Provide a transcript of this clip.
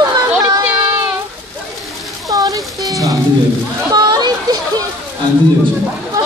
머리띠. 머리띠. 잘 안 들려요. 머리띠. 안 들려요, 지금.